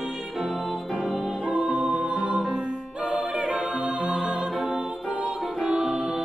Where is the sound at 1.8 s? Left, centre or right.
Right.